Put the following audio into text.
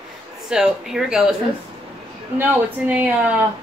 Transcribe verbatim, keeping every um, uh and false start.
So here we go. It's from, no, it's in a uh,